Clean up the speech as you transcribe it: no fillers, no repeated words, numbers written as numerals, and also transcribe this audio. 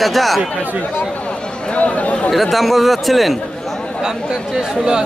চাচা, এটার দাম কত যাচ্ছিলেন? দাম চাচ্ছে 16।